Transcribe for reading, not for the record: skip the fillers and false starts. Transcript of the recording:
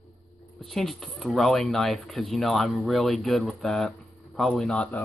Let's change it to throwing knife, because, you know, I'm really good with that. Probably not, though.